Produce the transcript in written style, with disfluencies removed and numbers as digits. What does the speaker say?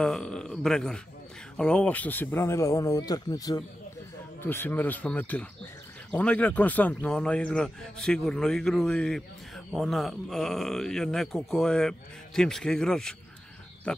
Bregar. Ali ova što si branila, ona utakmica, tu si me raspametila. Ona igra konstantno, ona igra sigurno igru i ona je neko ko je timski igrač.